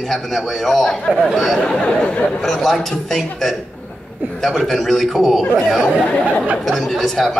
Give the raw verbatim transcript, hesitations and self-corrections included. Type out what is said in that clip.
Happen that way at all. But, but I'd like to think that that would have been really cool, you know, for them to just have my